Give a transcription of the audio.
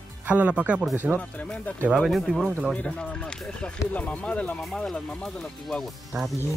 Jálala para acá porque si no te va a venir un tiburón y te la va a quitar. Nada más. Esta sí es la mamá de la mamá de las mamás de las chihuahuas. Está bien.